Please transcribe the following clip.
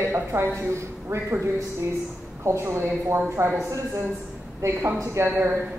Of trying to reproduce these culturally informed tribal citizens, they come together.